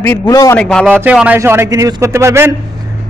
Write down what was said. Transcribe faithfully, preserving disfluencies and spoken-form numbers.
বিটগুলোও অনেক ভালো আছে, অনায়াসে অনেকদিন ইউজ করতে পারবেন।